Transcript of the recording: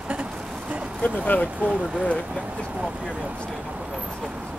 Couldn't have had a colder day. Yeah, just go up here and stand up about.